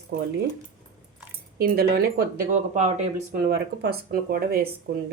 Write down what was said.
ఇందులోనే కొద్దిగా ఒక పావు టేబుల్ స్పూన్ వరకు పసుపును కూడా వేసుకోండి.